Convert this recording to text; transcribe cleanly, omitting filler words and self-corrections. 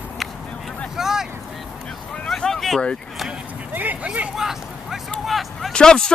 Break. Shove.